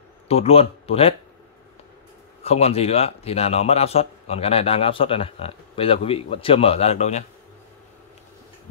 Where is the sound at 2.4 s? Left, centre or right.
Left.